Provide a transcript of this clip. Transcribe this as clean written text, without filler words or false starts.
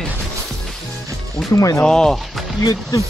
엄청 많이 나와. 이게 좀.